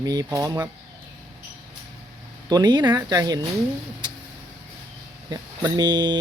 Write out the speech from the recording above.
มีพร้อมครับ ตัวนี้นะฮะจะเห็น เนี่ยมันมี